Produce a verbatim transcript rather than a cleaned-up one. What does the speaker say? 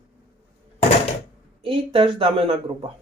I też damy na grubo.